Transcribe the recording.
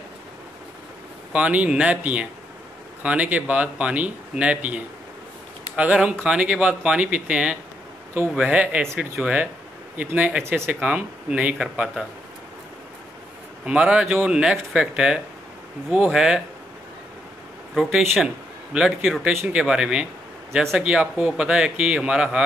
पानी न पिएं, खाने के बाद पानी न पिएं। अगर हम खाने के बाद पानी पीते हैं तो वह एसिड जो है इतने अच्छे से काम नहीं कर पाता। हमारा जो नेक्स्ट फैक्ट है वो है रोटेशन, ब्लड की रोटेशन के बारे में। जैसा कि आपको पता है कि हमारा हार्ट।